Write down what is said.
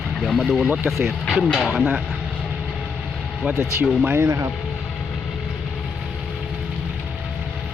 เดี๋ยวมาดูรถเกษตรขึ้นบ่อกันนะฮะ ว่าจะชิวไหมนะครับ